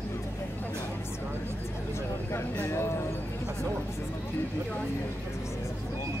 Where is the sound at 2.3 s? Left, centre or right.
Left.